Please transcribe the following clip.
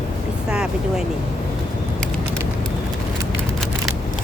พิซซ่าไปด้วยนี่